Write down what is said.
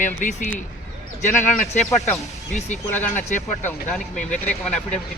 మేము బీసీ జనగణన చేపట్టాం, బీసీ కులగణన చేపట్టాం, దానికి మేము వ్యతిరేకమైన అఫిడవిట్.